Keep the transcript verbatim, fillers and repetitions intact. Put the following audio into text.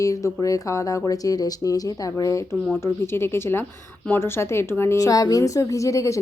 দুপুরে খাওয়া দাওয়া করেছি, রেস্ট নিয়েছি। তারপরে একটু মটর ভিজিয়ে রেখেছিলাম, মটর সাথে একটুখানি সয়াবিনসও ভিজিয়ে রেখেছিলাম।